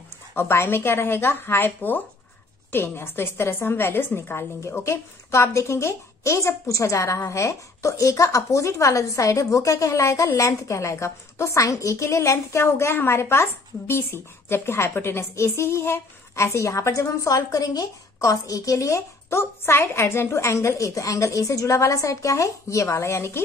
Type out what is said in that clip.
और बाय में क्या रहेगा, हाइपोटेनस। तो इस तरह से हम वैल्यूज निकाल लेंगे। ओके, तो आप देखेंगे ए जब पूछा जा रहा है तो ए का अपोजिट वाला जो साइड है वो क्या कहलाएगा, लेंथ कहलाएगा। तो साइन ए के लिए लेंथ क्या हो गया हमारे पास, BC, जबकि हाइपोटेनस AC ही है। ऐसे यहाँ पर जब हम सॉल्व करेंगे कॉस ए के लिए तो side adjacent to angle A, तो एंगल ए से जुड़ा वाला साइड क्या है, ये वाला, यानी कि।